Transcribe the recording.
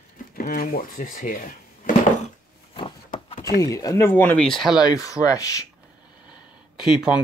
And what's this here? Gee, another one of these HelloFresh coupon